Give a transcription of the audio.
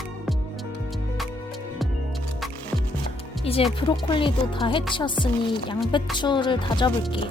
이제 브로콜리도 다 해치웠으니 양배추를 다져볼게요.